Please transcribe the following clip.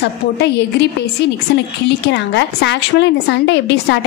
சப்போர்ட்டை எகிரி பேசி நிக்சனை கிழிக்கிறாங்க. ஸோ ஆக்சுவலாக இந்த சண்டை எப்படி ஸ்டார்ட்